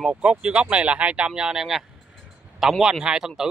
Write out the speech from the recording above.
Một cốt dưới gốc này là 200 nha anh em nha. Tổng hoành hai thân tử.